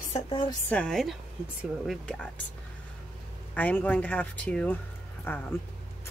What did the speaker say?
Set that aside. Let's see what we've got. I am going to have to